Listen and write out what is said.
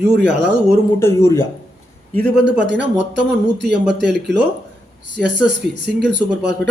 Urea, அதாவது ஒரு மூட்டை யூரியா. இது வந்து பார்த்திங்கன்னா மொத்தமாக 187 kilo SSP single super பாஸ்பேட்டை.